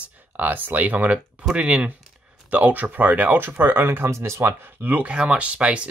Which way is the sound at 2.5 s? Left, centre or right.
Right.